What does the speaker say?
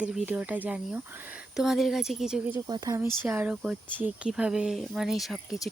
ভিডিওটা জানিও। তোমাদের কাছে কিছু কিছু কথা আমি শেয়ারও করছি, কীভাবে মানে সব কিছু।